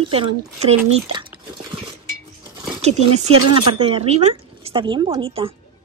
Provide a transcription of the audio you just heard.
Pero en cremita. Que tiene cierre en la parte de arriba. Está bien bonita.